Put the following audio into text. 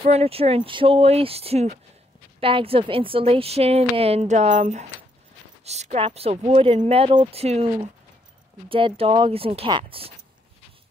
Furniture and toys to bags of insulation and scraps of wood and metal to dead dogs and cats.